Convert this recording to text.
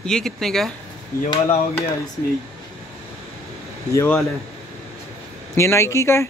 ये कितने का है? ये वाला हो गया, इसमें ये वाला है। ये नाइकी का है?